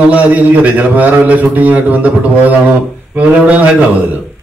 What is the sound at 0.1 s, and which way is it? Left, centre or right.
A man's voice, right.